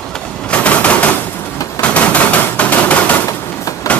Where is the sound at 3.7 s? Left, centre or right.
Left.